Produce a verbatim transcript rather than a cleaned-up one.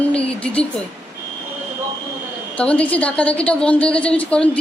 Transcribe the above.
দিদি কই? তখন দেখছি ধাক্কাধাক্কিটা বন্ধ হয়ে গেছে। আমি বলছি, করণ।